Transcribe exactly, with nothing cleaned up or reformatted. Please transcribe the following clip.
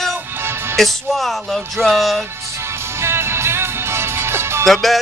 is swallow drugs. The best.